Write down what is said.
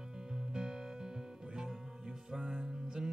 Will you find the